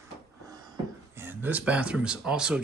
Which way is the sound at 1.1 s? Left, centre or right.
Centre.